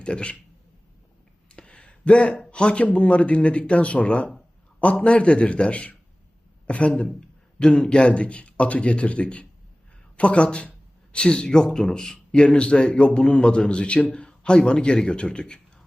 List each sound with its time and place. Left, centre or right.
0.0 s speech: left
1.5 s a sound: left
2.5 s speech: left